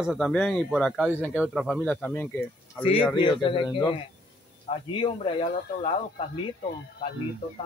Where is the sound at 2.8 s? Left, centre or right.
Left.